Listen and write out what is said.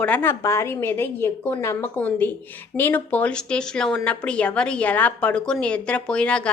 కూడా నా భార్య మీద ఎక్కువ నమ్మకం ఉంది. నేను పోలీస్ స్టేషన్లో ఉన్నప్పుడు ఎవరు ఎలా పడుకుని నిద్రపోయినా.